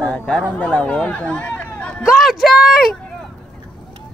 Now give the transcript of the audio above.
Sacaron de la bolsa. Go, Jay!